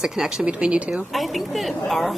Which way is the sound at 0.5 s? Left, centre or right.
Right.